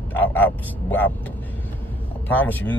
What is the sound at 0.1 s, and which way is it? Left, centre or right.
Speech, centre.